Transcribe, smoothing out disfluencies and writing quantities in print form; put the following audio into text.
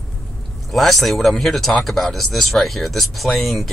Lastly, what I'm here to talk about is this right here, this playing